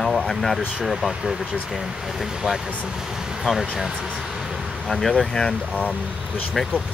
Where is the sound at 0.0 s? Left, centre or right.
Centre.